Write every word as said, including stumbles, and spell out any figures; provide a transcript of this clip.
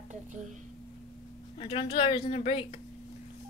The thing. I don't do that. It's in a break.